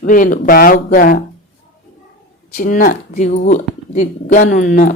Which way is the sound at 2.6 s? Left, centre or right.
Left.